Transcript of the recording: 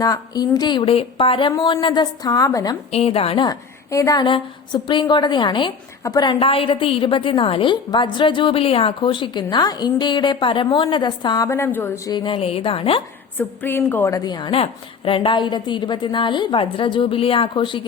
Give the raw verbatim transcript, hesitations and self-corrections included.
ഇന്ത്യയുടെ പരമോന്നത സ്ഥാപനം ഏതാണ്? ഏതാണ്? സുപ്രീം കോടതിയാണേ. അപ്പൊ രണ്ടായിരത്തി ഇരുപത്തിനാലിൽ വജ്രജൂബിലി ആഘോഷിക്കുന്ന ഇന്ത്യയുടെ പരമോന്നത സ്ഥാപനം ചോദിച്ചു കഴിഞ്ഞാൽ ഏതാണ്? സുപ്രീം കോടതിയാണ്. രണ്ടായിരത്തി ഇരുപത്തിനാലിൽ വജ്രജൂബിലി ആഘോഷിക്കുന്ന.